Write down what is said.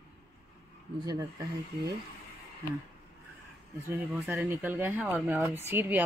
मुझे लगता है कि ये, हाँ, इसमें भी बहुत सारे निकल गए हैं। और मैं और सीड भी।